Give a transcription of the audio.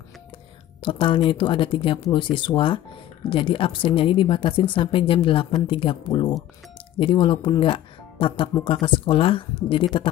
Totalnya itu ada 30 siswa. Jadi absennya ini dibatasin sampai jam 8.30. Jadi walaupun nggak tatap muka ke sekolah, jadi tetap.